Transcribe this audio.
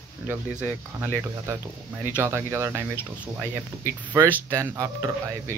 जल्दी से, खाना लेट हो जाता है तो मैं नहीं चाहता कि ज़्यादा टाइम वेस्ट हो। So I have to eat first, then after I will।